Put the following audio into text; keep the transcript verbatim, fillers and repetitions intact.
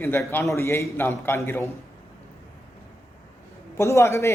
இந்த காணொளியை நாம் காண்கிறோம். பொதுவாகவே.